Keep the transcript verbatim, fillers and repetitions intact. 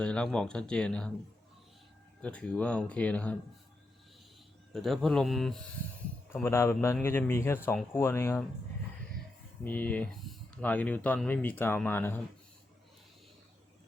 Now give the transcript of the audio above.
สัญลักษณ์บอกชัดเจนนะครับ ก็ถือว่าโอเคนะครับ แต่ถ้าพัดลม ธรรมดาแบบนั้นก็จะมีแค่สองขั้วนะครับ มี ลาย neutral ไม่มีกาวมานะครับ